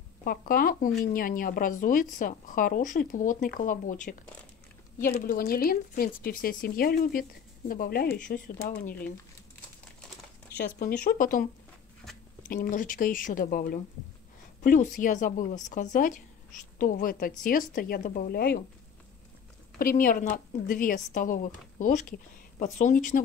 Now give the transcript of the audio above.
Пока у меня не образуется хороший плотный колобочек. Я люблю ванилин, в принципе, вся семья любит. Добавляю еще сюда ванилин. Сейчас помешу, потом немножечко еще добавлю. Плюс я забыла сказать, что в это тесто я добавляю примерно 2 столовых ложки подсолнечного.